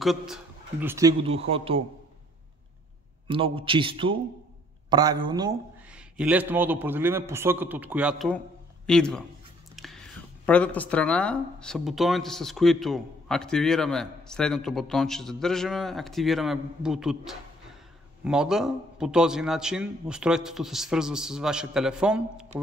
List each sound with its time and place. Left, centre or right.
0.0 s a man's voice: centre
3.3 s a man's voice: centre